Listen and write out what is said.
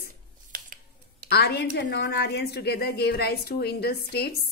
Aryans and non-Aryans together gave rise to Indus states.